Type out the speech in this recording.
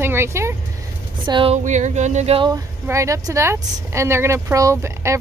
Thing right here. So we are going to go right up to that, and they're going to probe.